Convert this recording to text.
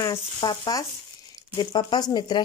Papas, de papas me traje.